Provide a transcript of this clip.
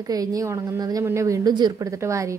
കഴിഞ്ഞ് ഉണങ്ങുന്നതിന് മുന്നേ വീണ്ടും ചീർപ്പെടുത്തിട്ട് വാരി.